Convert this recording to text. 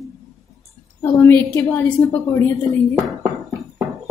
अब हम एक के बाद इसमें पकौड़ियाँ तलेंगे।